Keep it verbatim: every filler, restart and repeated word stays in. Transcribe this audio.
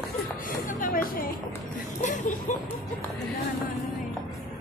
Natawa siya eh. Ganda ano, ano eh.